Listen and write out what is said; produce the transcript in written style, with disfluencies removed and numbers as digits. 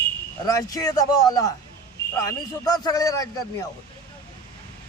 राजकीय दबाव आला तर आम्ही सुद्धा सगळे राजकारणी आहोत.